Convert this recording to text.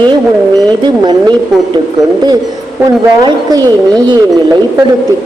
உன் மீது மண்ணை போட்டுக்கொண்டு உன் வாழ்க்கையை நீயே நிலைப்படுத்திக்.